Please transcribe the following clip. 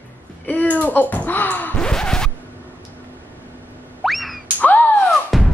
Ew, oh.